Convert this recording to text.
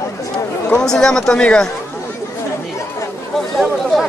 ¿Cómo se llama tu amiga?